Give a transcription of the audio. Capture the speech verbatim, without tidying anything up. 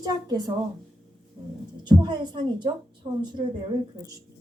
시작께서 초할상이죠. 처음 수를 배울 그.